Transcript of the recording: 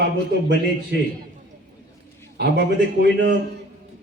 બાબતો બને છે. આ બાબતે કોઈને.